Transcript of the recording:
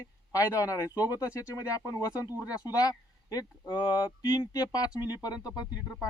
फायदा होणार आहे. सोबतच याच्यामध्ये आपण वसंत ऊर्जा सुद्धा एक 3 ते 5 मिलीपर्यंत प्रति लिटर.